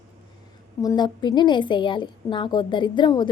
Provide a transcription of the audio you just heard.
ముందా పిండిని వేసేయాలి. నాకు దరిద్రం.